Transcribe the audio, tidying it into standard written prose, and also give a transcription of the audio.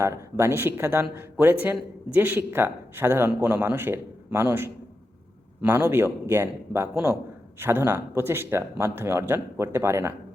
বাণী শিক্ষাদান করেছেন, যে শিক্ষা সাধারণ কোনো মানুষ মানবীয় জ্ঞান বা কোনো সাধনা প্রচেষ্টার মাধ্যমে অর্জন করতে পারে না।